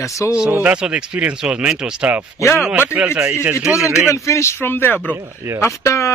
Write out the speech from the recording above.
So that's what the experience was, mental stuff. 'Cause, you know, I Yeah, but felt it has really it wasn't even rained. finished from there, bro. After.